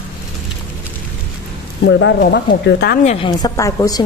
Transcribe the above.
13 Pro Max 1,8 triệu nha, hàng xách tay của.